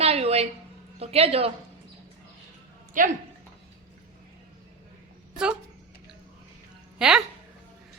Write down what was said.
બનાવી હોય તો કહેજો. કેમ શું હે?